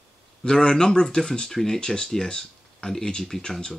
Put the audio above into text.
There are a number of differences between HSDS and AGP transfer.